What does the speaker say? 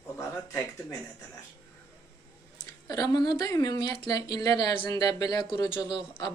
Onlara təqdim elədilər. Ramanada ümumiyyətlə illər ərzində belə quruculuq,